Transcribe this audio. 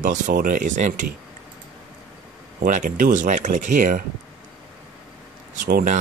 Folder is empty. What I can do is right click here, scroll down.